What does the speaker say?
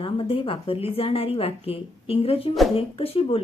मध्ये वापरली जाणारी वाक्ये इंग्रजीमध्ये कशी बोल.